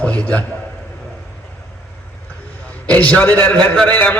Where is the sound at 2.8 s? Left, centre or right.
Left.